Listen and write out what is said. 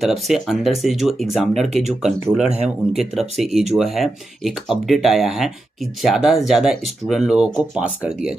तरफ से अंदर से जो एग्जामिनर के जो कंट्रोलर हैं उनके तरफ से ये जो है एक अपडेट आया है कि ज़्यादा से ज़्यादा स्टूडेंट लोगों को पास कर दिया।